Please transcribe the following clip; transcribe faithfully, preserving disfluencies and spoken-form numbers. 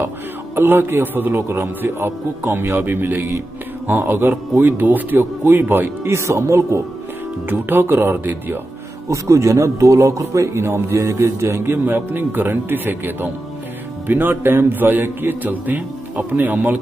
अल्लाह के फजल करम से आपको कामयाबी मिलेगी। हाँ, अगर कोई दोस्त या कोई भाई इस अमल को झूठा करार दे दिया, उसको जनाब दो लाख रुपए इनाम दिए जाएंगे। मैं अपनी गारंटी से कहता हूँ। बिना टाइम जाया किए चलते हैं अपने अमल।